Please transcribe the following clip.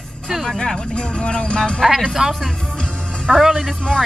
Too. Oh my God, what the hell is going on with my I had this on since early this morning.